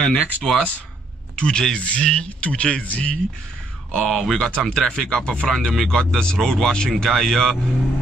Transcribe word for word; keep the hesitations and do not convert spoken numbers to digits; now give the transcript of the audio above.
Next was two J Z, two J Z. Oh, we got some traffic up front and we got this road washing guy here.